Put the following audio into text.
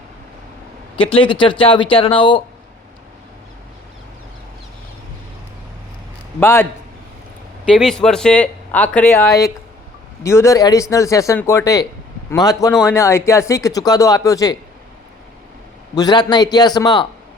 કેટલીક ચર્ચા વિચારણાઓ બાદ 23 વર્ષે આખરે આ એક દિયોદર એડિશનલ સેશન કોર્ટે મહત્ત્વનો અને ઐતિહાસિક ચુકાદો આપ્યો છે. ગુજરાતના ઇતિહાસમાં.